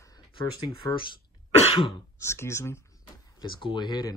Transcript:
First thing first, excuse me, let's go ahead and